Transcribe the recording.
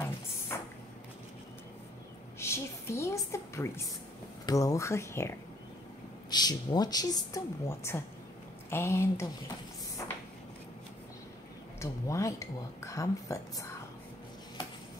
She feels the breeze blow her hair. She watches the water and the waves. The wide world comforts her.